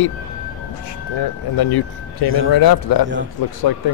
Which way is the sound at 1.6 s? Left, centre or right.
Left.